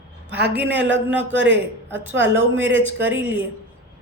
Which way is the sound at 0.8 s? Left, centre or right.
Right.